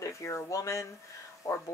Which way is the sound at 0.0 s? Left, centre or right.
Left.